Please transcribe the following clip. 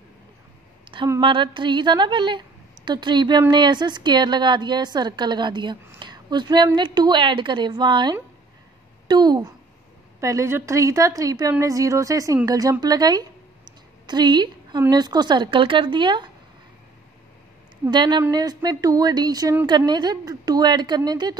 हमारा 3 था ना पहले, तो 3 पे हमने ऐसे स्क्वायर लगा दिया, सर्कल लगा दिया। उसमें हमने 2 ऐड करे, 1 2। पहले जो 3 था, 3 पे हमने 0 से सिंगल जंप लगाई, 3 हमने उसको सर्कल कर दिया। Then हमने उसमें 2 एडिशन करने थे, 2 ऐड करने थे।